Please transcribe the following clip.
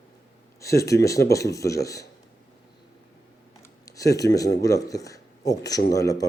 Ses düğmesine basılı tutacağız. Ses düğmesini bıraktık. Ok tuşunda hala.